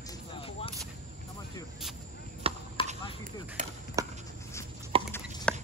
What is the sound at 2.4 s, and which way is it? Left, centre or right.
Basketball bounce, right.